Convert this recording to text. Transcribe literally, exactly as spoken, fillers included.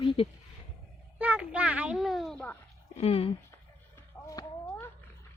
นักหลายหนึ่งบ่ อืม โอ้